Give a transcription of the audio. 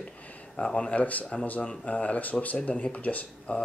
On Amazon Alexa website, then you have to just